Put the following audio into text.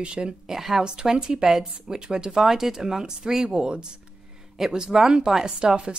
It housed 20 beds, which were divided amongst 3 wards. It was run by a staff of